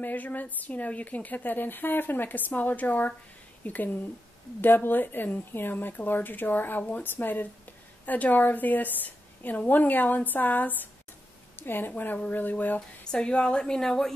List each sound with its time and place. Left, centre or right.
0.0 s a woman's voice: left
13.1 s a woman's voice: centre